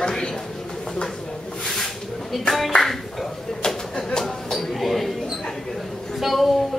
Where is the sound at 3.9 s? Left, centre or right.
Left.